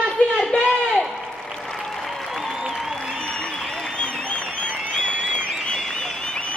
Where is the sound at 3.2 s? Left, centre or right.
Centre.